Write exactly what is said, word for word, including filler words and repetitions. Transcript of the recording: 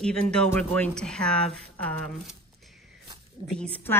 Even though we're going to have um, these